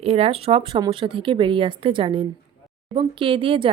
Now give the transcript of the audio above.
এরা সব সমস্যা থেকে বেরিয়ে আসতে জানেন। এবং কে দিয়ে।